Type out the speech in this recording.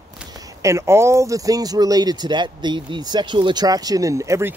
And all the things related to that, the sexual attraction and everything.